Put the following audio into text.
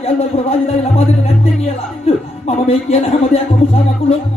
අනුරාධපුර රාජධානිය ලබා දෙන්නේ නැත්තේ කියලා. මම මේ කියන හැම දෙයක්ම මුසා කකුලෝ.